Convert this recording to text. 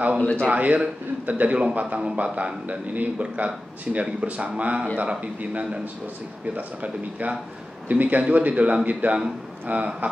Tahun terakhir terjadi lompatan-lompatan dan ini berkat sinergi bersama antara pimpinan dan sivitas akademika. Demikian juga di dalam bidang hak.